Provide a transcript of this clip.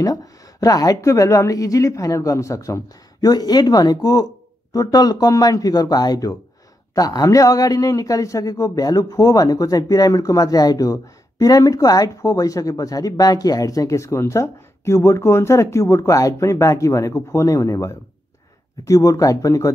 र हाइटको value हामीले easily find out गर्न सक्छौँ। यो 8 भनेको टोटल कम्बाइन्ड फिगरको हाइट हो। त हामीले अगाडि नै निकालिसकेको भ्यालु 4 भनेको चाहिँ पिरामिडको मात्रै हाइट हो। पिरामिडको हाइट 4 भइसके पछाडि बाँकी हाइट चाहिँ कसको हुन्छ? क्युबोइडको हुन्छ र क्युबोइडको हाइट पनि बाँकी भनेको 4 नै हुने भयो। क्युबोइडको हाइट पनि कति?